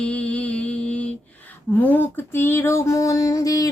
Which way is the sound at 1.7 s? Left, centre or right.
Left.